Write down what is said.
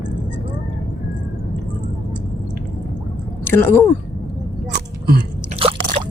Kana go.